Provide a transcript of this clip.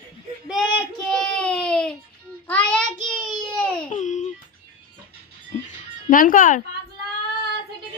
দেখে আয়া কি। গান কর।